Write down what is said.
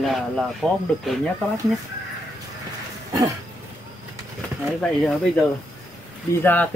Là có ông đực rồi nhé các bác nhé. Đấy, vậy bây giờ đi ra.